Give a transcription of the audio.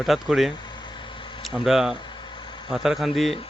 হঠাৎ করে আমরা পাথারকান্দি।